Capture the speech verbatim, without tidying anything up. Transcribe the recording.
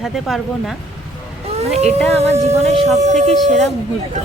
পারবো না। মানে এটা আমার জীবনের সব থেকে সেরা মুহূর্ত।